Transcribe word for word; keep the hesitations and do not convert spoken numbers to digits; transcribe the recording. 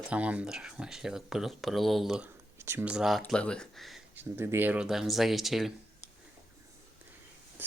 Tamamdır. Maşallah pırıl pırıl oldu. İçimiz rahatladı. Şimdi diğer odamıza geçelim.